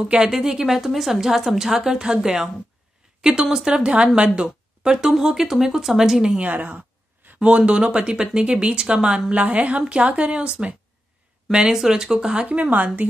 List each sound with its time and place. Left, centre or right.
0.0 s a woman's voice: centre
6.3 s a woman's voice: right
9.3 s a woman's voice: right; by 12.4 s centre
12.4 s a woman's voice: right